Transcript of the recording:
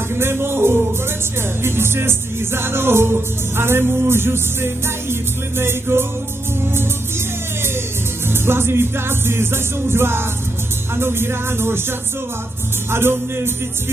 Nemohu, Konečně. Chytit štěstí za nohu a nemůžu si najít klidnej kout. Yeah. Blázniví ptáci začnou řvát a nový ráno šacovat a do mě vždycky.